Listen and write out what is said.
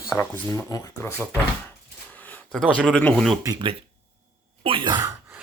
Сраку знімаю. Ой, красота. Так давай, щоб я, блядь, ногу не опік, блядь. Ой.